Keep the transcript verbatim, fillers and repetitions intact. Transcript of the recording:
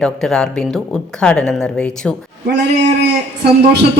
Doctor R Bindu ഉദ്ഘാടനം നിർവഹിച്ചു. വളരെയേറെ സന്തോഷത്തോടെ.